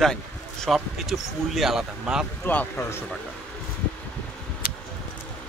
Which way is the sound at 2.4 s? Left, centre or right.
Left.